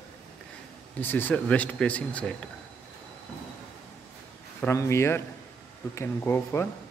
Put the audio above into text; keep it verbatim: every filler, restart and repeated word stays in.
This is a west facing site. From here you can go for.